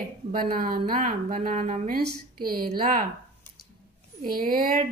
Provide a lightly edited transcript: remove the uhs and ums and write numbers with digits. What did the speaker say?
Banana, banana means केला। A.